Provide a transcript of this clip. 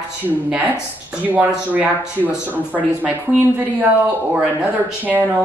To next? Do you want us to react to a certain Freddie is My Queen video or another channel?